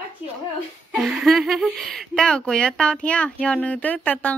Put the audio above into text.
Tao kuv yuav tau thiab, yog nws twb tau tau.